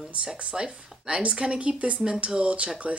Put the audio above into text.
Sex life. I just kind of keep this mental checklist.